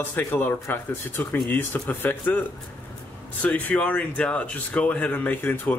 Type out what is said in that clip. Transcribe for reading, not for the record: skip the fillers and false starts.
Does take a lot of practice. It took me years to perfect it. So if you are in doubt, just go ahead and make it into a